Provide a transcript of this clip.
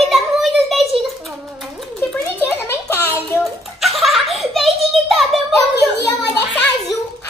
Muitos beijinhos. Que bonitinho, eu também quero. Beijinho em todo mundo. Eu queria uma dessa azul.